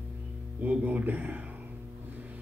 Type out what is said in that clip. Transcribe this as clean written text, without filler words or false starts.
will go down.